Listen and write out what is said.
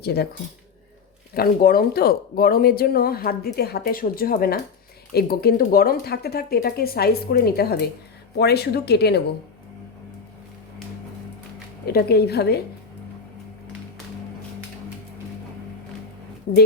যে দেখো, কারণ গরম তো, গরমের জন্য হাত দিতে হাতে সহ্য হবে না। এই কিন্তু গরম থাকতে থাকতে এটাকে সাইজ করে নিতে হবে, পরে শুধু কেটে নেব। এটাকে এইভাবে।